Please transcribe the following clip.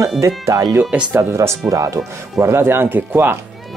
Dettaglio è stato trascurato. Guardate anche qua.